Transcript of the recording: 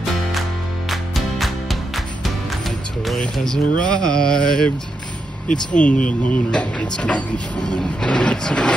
My toy has arrived. It's only a loaner, but it's gonna be fun. We're gonna get some.